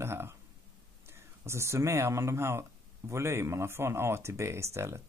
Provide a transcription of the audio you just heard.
Det här. Och så summerar man de här volymerna från A till B istället.